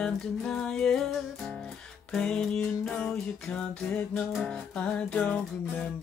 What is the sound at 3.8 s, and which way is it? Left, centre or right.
Music, left.